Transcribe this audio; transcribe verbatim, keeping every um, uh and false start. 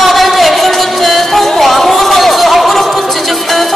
아널드 앱솔루트 송권호 선수, 어프로프 주짓수.